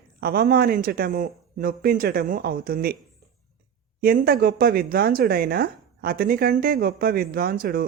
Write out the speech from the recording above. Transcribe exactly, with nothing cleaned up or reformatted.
అవమానించటము, నొప్పించటము అవుతుంది. ఎంత గొప్ప విద్వాంసుడైనా అతనికంటే గొప్ప విద్వాంసుడు.